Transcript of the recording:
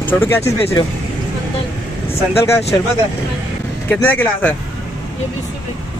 छोटू क्या चीज़ बेच रहे हो? संदल का शरबत है। कितने का गिलास है? ये 20 रुपये।